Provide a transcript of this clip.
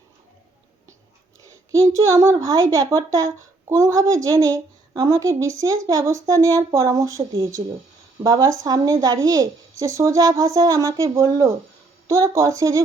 কিন্তু আমার ভাই ব্যাপারটা কোনোভাবে জেনে আমাকে বিশেষ ব্যবস্থা নেওয়ার পরামর্শ দিয়েছিল। বাবার সামনে দাঁড়িয়ে সে সোজা ভাষায় আমাকে বলল, তোর সেজে।